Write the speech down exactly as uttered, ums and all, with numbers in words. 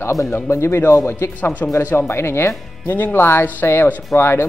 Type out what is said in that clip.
Ở bình luận bên dưới video về chiếc Samsung Galaxy On bảy này nhé. Nhớ nhấn like, share và subscribe để.